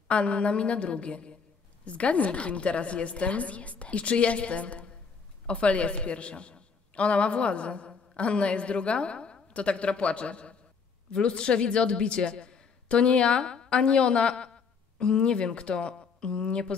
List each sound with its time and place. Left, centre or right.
0.1 s a woman's voice: left